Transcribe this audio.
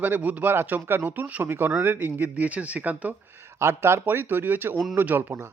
মানে বুধবার আচমকা নতুন সমীকরণের ইঙ্গিত দিয়েছেন শ্রীকান্ত, আর তারপরেই তৈরি হয়েছে অন্য জল্পনা।